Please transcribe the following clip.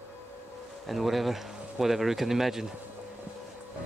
And whatever you can imagine.